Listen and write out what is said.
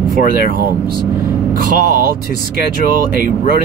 for their homes. Call to schedule a